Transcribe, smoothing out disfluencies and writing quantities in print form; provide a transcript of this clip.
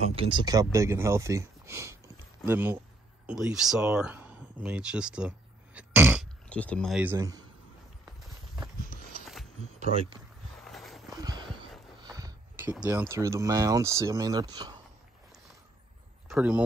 Pumpkins, look how big and healthy them leaves are. I mean, it's just amazing. Probably kick down through the mounds. See, I mean, they're pretty